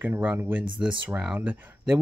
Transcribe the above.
Run wins this round. Then